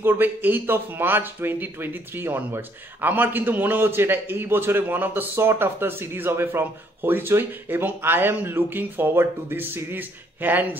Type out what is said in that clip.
করবে 8th of March 2023 onwards. আমার কিন্তু মনে হচ্ছে এটা এই বছরে one of the sought after series হবে ফ্রম হইচই, এবং I am looking forward to this series. Hands.